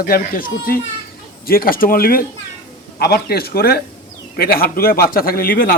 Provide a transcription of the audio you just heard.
আমি টেস্ট করছি, যে কাস্টমার নিবে আবার টেস্ট করে পেটে হাত ঢুকায় বাচ্চা থাকলে নিবে, না।